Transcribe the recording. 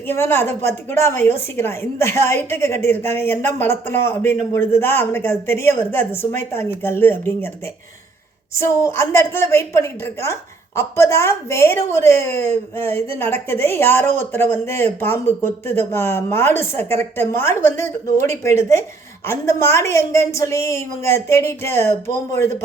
இவன் அதை பற்றி கூட அவன் யோசிக்கிறான், இந்த ஹைட்டுக்கு கட்டியிருக்காங்க, என்ன மடத்தணும் அப்படின்னும் பொழுது தான் அவனுக்கு அது தெரிய வருது, அது சுமை தாங்கி கல் அப்படிங்கிறதே. ஸோ அந்த இடத்துல வெயிட் பண்ணிக்கிட்டு இருக்கான். அப்போ தான் வேறு ஒரு இது நடக்குது. யாரோ ஒருத்தரை வந்து பாம்பு கொத்துது, மாடு கரெக்டாக மாடு வந்து ஓடி போயிடுது. அந்த மாடு எங்கன்னு சொல்லி இவங்க தேடிட்டு போகும்பொழுது.